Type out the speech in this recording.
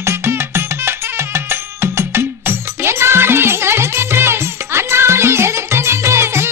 என்னாடு எங்களுக்கென்று அந்நாளில் எதிர்த்து நின்று.